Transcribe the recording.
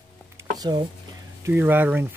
So do your routering.